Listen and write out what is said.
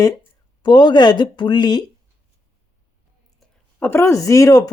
போகாது புள்ளி, அப்புறம் 0.